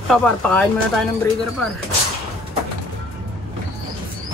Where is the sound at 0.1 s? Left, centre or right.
Centre.